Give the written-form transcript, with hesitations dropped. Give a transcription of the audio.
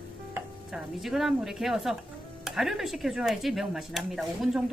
자, 미지근한 물에 개어서 발효를 시켜줘야지 매운맛이 납니다. 5분 정도.